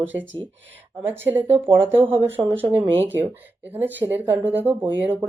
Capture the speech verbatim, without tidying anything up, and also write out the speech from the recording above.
বসেছি। আমার ছেলেকেও পড়াতেও হবে, সঙ্গে সঙ্গে মেয়েকেও। এখানে ছেলের কাণ্ড দেখো, বইয়ের ওপরে।